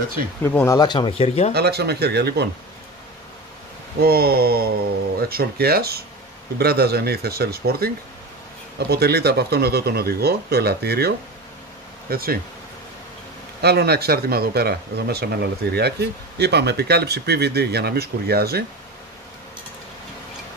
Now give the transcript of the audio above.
Έτσι. Λοιπόν, αλλάξαμε χέρια. Αλλάξαμε χέρια, λοιπόν. Ο εξολκέας του Breda Zenith SL Sporting αποτελείται από αυτόν εδώ τον οδηγό, το ελαττήριο. Έτσι. Άλλο ένα εξάρτημα εδώ πέρα, εδώ μέσα με ένα ελαττηριάκι. Είπαμε επικάλυψη PVD για να μην σκουριάζει.